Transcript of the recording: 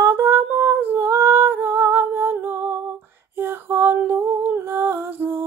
זרה ולא יכולנו לעזוב.